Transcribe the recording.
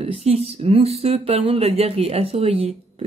6. Mousseux, pas loin de la diarrhée, à surveiller.